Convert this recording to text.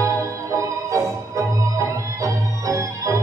(no speech)